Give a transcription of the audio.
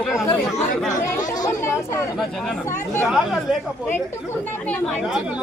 జాగా లేకపోతే. రెంటుకున్నాం మేము.